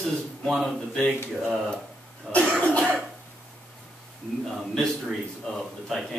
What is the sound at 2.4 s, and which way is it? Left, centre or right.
Cough, right.